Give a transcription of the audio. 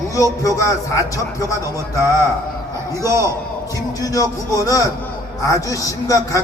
무효표가 4,000표가 넘었다. 이거 김준혁 후보는 아주 심각하게.